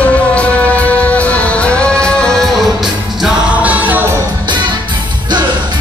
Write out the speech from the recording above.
Domino.